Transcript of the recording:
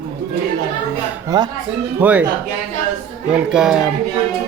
हा होय, welcome.